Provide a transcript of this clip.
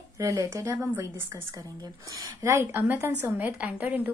Related है। अब हम वही डिस्कस करेंगे, right. Amit and Sumit entered into